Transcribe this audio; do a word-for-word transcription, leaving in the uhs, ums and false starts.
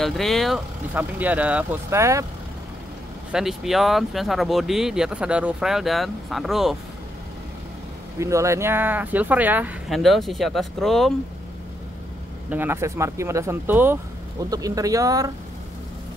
Drill, di samping dia ada footstep, stand di spion, spion secara body, di atas ada roof rail dan sunroof. Window lainnya silver ya, handle sisi atas chrome dengan akses smart key mode sentuh. Untuk interior.